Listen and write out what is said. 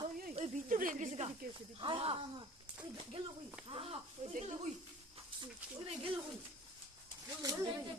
ওই ভিতরে গেছে গা। হ্যাঁ, ওই গেল কই? হ্যাঁ, ওই গেল কই? ওই ভাই গেল কই? ওই ভাই।